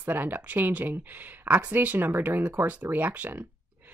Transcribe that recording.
That end up changing oxidation number during the course of the reaction.